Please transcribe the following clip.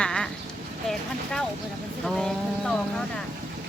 8,900 เพิ่นน่ะ เพิ่นซื้อแต่ เพิ่นต่อเขาน่ะ